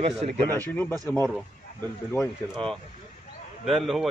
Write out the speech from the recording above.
بس للجمعية. كل 20 يوم بس مرة بالواين كده. ده اللي هو.